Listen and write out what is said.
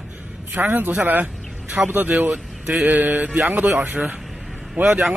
全程走下来，差不多得2个多小时。我要2个。